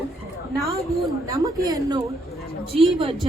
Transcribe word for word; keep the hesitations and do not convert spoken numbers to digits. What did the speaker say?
ನಾವು ನಮಗೆ ಅನ್ನೋ ಜೀವ.